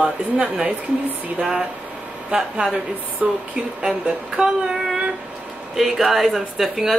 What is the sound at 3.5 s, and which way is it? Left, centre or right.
Speech, right.